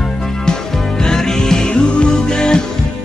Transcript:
Ngeri uga.